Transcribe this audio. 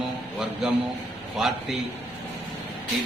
వర్గము, పార్టీ.